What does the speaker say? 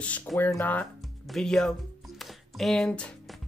Square knot video, and